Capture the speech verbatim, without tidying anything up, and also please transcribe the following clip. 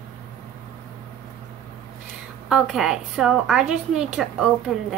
Okay, so I just need to open this.